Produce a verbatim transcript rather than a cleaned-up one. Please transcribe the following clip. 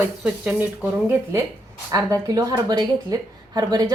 स्वच्छ नीट करून घेतले. अर्धा किलो हरभरे घेतलेत. हरभरे.